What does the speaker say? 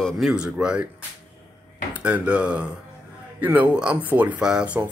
Music, right? And, you know, I'm 45, so I'm